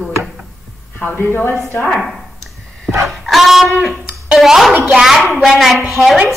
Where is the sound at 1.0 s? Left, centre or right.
Left.